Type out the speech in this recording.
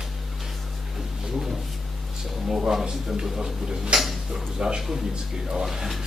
Se omlouvám, jestli ten dotaz bude znít trochu záškodnicky, ale...